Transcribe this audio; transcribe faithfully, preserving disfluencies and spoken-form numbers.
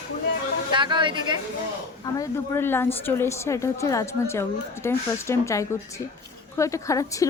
তাকাও এদিকে। আমাদের দুপুরের লাঞ্চ চলে এসেছে। এটা হচ্ছে রাজমা চাউল, যেটা আমি first time try করছি। খুব একটা খারাপ ছিল।